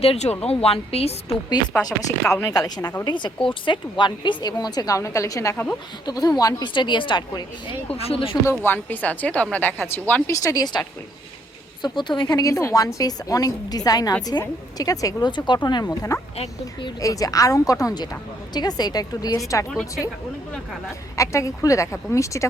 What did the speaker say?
এদের জন্য one piece, two piece, পাশাপাশি গাউনের কালেকশন দেখাবো, ঠিক আছে? Coat set, one piece এবং হচ্ছে গাউনের কালেকশন দেখাবো। তো প্রথমে ওয়ান পিসটা দিয়ে স্টার্ট করি। খুব সুন্দর সুন্দর ওয়ান পিস আছে, তো আমরা দেখাচ্ছি। ওয়ান পিসটা দিয়ে স্টার্ট করি। তো প্রথম এখানে কিন্তু ওয়ান পিস অনেক ডিজাইন আছে, ঠিক আছে? এগুলো হচ্ছে কটনের মধ্যে না? একদম পিওর। এই যে আরং কটন যেটা, ঠিক আছে? এটা একটু দিয়ে স্টার্ট করছি। অনেকগুলো কালার। একটাকে খুলে দেখাবো, মিষ্টিটা।